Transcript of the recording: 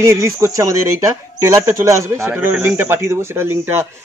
Release করছে আমাদের এইটা ট্রেলারটা চলে আসবে, সেটার লিঙ্কটা পাঠিয়ে দেবো, সেটার লিঙ্কটা।